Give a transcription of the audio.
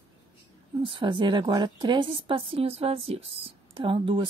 Vamos fazer agora 3 espacinhos vazios. Então, duas